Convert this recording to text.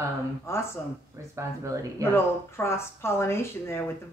Awesome. Responsibility. Yeah. Little cross-pollination there with the